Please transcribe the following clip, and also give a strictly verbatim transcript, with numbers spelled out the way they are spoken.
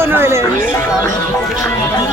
নইলে।